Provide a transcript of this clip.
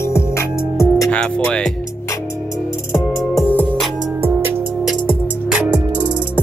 Halfway.